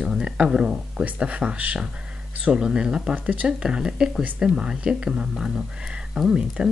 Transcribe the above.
Avrò questa fascia solo nella parte centrale e queste maglie che man mano aumentano.